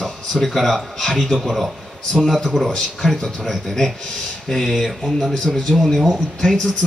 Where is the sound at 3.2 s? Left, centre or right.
Centre.